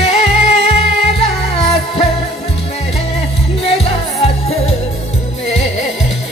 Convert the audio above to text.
내 가슴에, 내 가슴에.